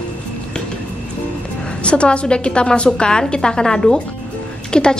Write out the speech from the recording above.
Setelah sudah kita masukkan, kita akan aduk. Kita